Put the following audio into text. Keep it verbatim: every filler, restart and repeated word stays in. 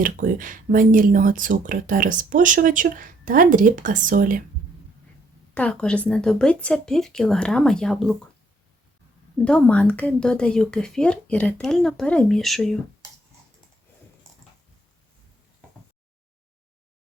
Ванільного цукру та розпушувачу та дрібка солі. Також знадобиться пів кілограма яблук. До манки додаю кефір і ретельно перемішую.